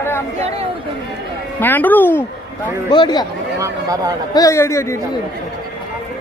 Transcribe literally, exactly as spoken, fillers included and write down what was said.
ମାଣ୍ଡୁରୁ ଏଠି ଏଇଠି ଏଇଠି ଏଇଠି।